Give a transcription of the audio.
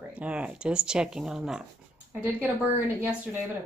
All right, just checking on that. I did get a burn yesterday, but it